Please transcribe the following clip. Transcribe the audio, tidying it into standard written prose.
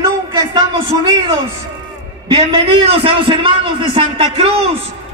Nunca estamos unidos. Bienvenidos a los hermanos de Santa Cruz.